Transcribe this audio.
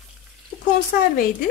Bu konserveydi.